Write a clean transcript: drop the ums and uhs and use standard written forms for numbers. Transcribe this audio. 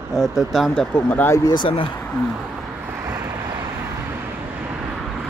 ទៅតាមតែពុកម្ដាយវាសិនណា។